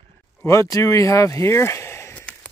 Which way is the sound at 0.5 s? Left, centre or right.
Left.